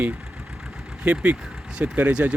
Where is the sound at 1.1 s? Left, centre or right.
Right.